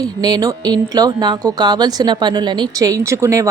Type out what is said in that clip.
నేను ఇంట్లో నాకు కావలసిన పనులని చేయించుకునే.